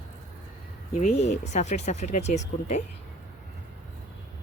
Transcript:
ఇవి సపరేట్ సపరేట్గా చేసుకుంటే.